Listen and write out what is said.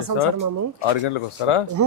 Sir మేము. 6 గంటలకు వస్తారా?